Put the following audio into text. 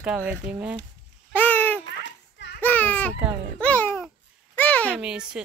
გავედი მე. ესე გავედი. ჩემი ის.